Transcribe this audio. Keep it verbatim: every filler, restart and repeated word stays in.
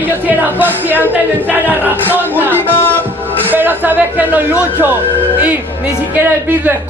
Yo sí era Foxy antes de entrar a Raptonda. Última. Pero sabes que no lucho y ni siquiera el beat lo escucho.